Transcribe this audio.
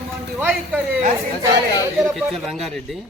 వైఖరి. కెచ్చల రంగారెడ్డి.